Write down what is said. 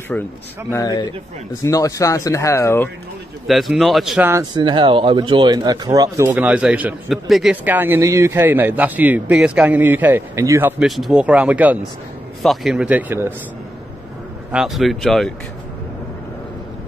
Difference, mate. There's not a chance in hell. There's not a chance in hell I would join a corrupt organisation. The biggest gang in the UK, mate. That's you. Biggest gang in the UK. And you have permission to walk around with guns. Fucking ridiculous. Absolute joke.